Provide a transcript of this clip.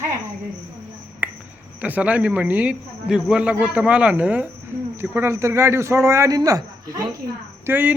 आहे घरी. तसं नाही मी म्हणी, भिगवणला गोटम आला ना, ते कोणाला तर गाडी सोडवाय आणीन ना. आहे की. ते येईन.